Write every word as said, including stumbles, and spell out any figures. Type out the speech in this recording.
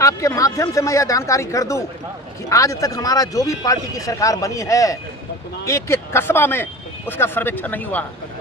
आपके माध्यम से मैं यह जानकारी कर दूं कि आज तक हमारा जो भी पार्टी की सरकार बनी है, एक एक कस्बा में उसका सर्वेक्षण नहीं हुआ।